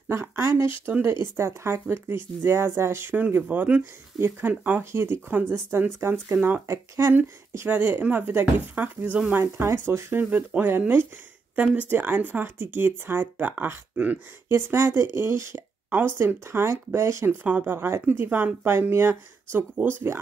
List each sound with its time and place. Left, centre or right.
0.1 s speech: right
7.6 s speech: right
9.4 s speech: right
14.5 s speech: right; by 17.7 s centre
17.7 s speech: right